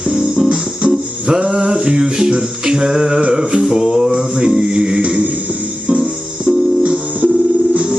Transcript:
That you should care for me.